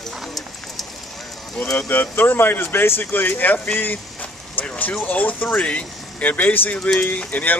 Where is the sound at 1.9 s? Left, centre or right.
Left.